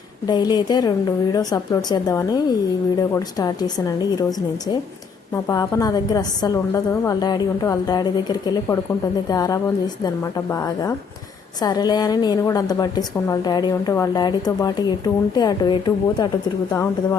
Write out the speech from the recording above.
Daily అయితే 2 videos upload చేద్దామని ఈ వీడియో కూడా స్టార్ట్ చేశానండి ఈ రోజు నుంచి. మా పాప నా దగ్గర అస్సలు ఉండదు. వాళ్ళ డాడీ ఉంటే వాళ్ళ డాడీ దగ్గరికి వెళ్ళి పడుకుంటుంది, గారాబం చేసింది అనమాట బాగా. సరేలే అని నేను కూడా అంత పట్టించుకున్నాను. వాళ్ళ డాడీ ఉంటే వాళ్ళ డాడీతో పాటు ఎటు ఉంటే అటు, ఎటు పోతే అటు తిరుగుతూ ఉంటుంది.